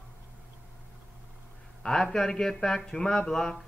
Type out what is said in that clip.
I've got to get back to my block.